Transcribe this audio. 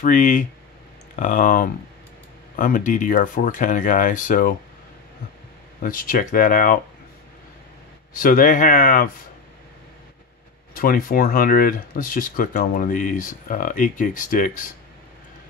3. I'm a DDR4 kind of guy, so let's check that out. So they have 2400. Let's just click on one of these 8 gig sticks.